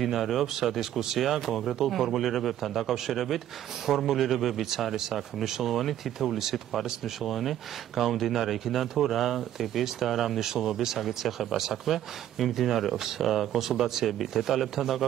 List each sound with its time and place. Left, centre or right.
0.0 s speech: centre